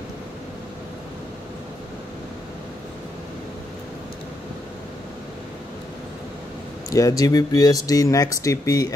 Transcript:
Yeah, GBPUSD next TP